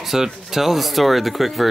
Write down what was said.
So tell the story, the quick version.